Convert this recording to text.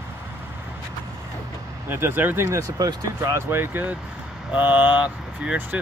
And it does everything that's supposed to, dries way good. If you're interested,